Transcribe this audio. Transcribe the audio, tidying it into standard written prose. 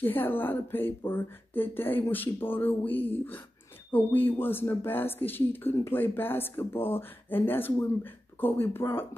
She had a lot of paper. The day when she bought her weave, her weave wasn't a basket. She couldn't play basketball. And that's when Kobe Bryant.